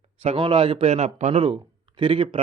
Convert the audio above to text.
సగంలో ఆగిపోయిన పనులు తిరిగి.